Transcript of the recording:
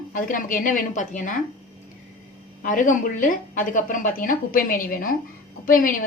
அதுக்கு நமக்கு என்ன வேணும் பார்த்தீங்கன்னா அருகம்புல், அதுக்கப்புறம் பார்த்தீங்கன்னா குப்பைமேனி வேணும். குப்பைமேனி.